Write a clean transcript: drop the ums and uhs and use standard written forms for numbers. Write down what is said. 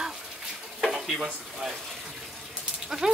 He wants to play.